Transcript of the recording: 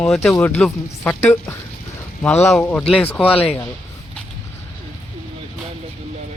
పోతే వడ్లు పట్టు మళ్ళా వడ్లు వేసుకోవాలి ఇక.